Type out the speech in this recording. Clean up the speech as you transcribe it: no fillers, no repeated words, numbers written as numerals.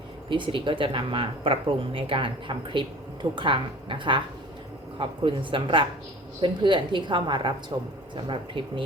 พี่สิริก็จะนำมาปรับปรุงในการทำคลิปทุกครั้งนะคะ ขอบคุณสำหรับเพื่อนๆที่เข้ามารับชมสำหรับคลิปนี้